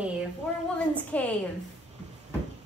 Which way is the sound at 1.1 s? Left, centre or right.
Centre.